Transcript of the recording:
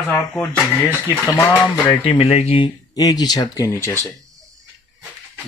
आपको जहेज़ की तमाम वैरायटी मिलेगी एक ही छत के नीचे से।